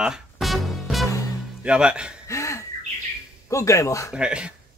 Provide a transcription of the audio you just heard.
やばい。今回も。はい。